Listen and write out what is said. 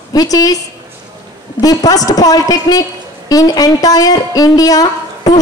Which is the first polytechnic in entire India to